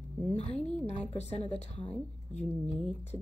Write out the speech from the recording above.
99% of the time, you need to